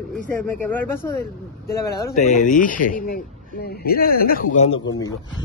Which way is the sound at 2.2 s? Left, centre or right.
Left.